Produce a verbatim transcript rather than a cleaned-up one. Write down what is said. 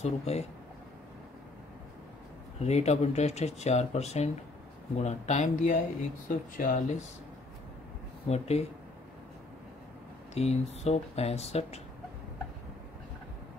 सौ रुपये। Rate of interest है चार परसेंट गुणा टाइम दिया है एक सौ चालीस बटे तीन सौ पैंसठ।